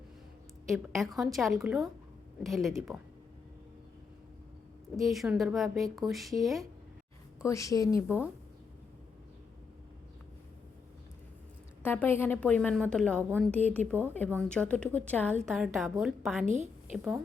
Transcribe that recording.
এখন চালগুলো ঢেলে দিব, দিয়ে সুন্দরভাবে কষিয়ে কষিয়ে নিব। তারপর এখানে পরিমাণ মতো লবণ দিয়ে দিব এবং যতটুকু চাল তার ডাবল পানি এবং